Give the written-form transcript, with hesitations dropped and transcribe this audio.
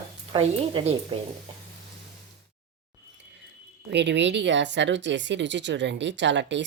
Fry ready అయిపోయింది. వేడివేడిగా serve చేసి రుచి చూడండి, చాలా టేస్ట్.